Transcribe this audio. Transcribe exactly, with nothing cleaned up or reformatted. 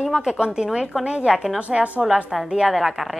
Animo a que continuéis con ella, que no sea solo hasta el día de la carrera.